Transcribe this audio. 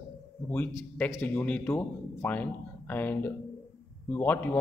which text you need to find and what you